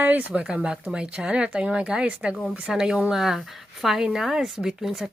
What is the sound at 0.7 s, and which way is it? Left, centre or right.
A woman's voice, right.